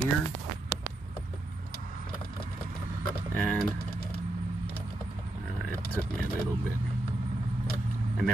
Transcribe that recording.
Here, and it took me a little bit. And then